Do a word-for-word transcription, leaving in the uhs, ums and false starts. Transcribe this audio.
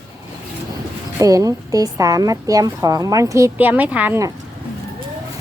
ตื่นตีสามมาเตรียมของบางทีเตรียมไม่ทันอ่ะ